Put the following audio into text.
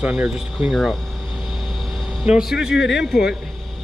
On there just to clean her up. Now, as soon as you hit input,